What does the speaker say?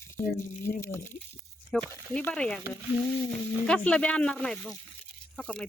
हो का? निबार आहे अगं. कसलं बी आणणार नाहीत भाऊ. हो का?